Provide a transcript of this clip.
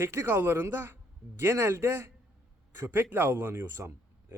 Keklik avlarında genelde köpekle avlanıyorsam.